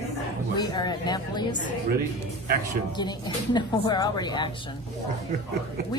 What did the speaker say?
We are at Napoli's. Ready? Action. Getting, no, we're already action. We